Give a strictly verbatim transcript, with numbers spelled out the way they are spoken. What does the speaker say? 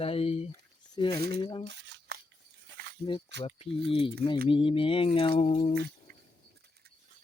ส่เสื้อเหลือง นึกว่าพี่ไม่มีแม้เงา